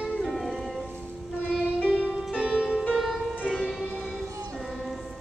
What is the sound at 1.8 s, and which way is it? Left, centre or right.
Music, right.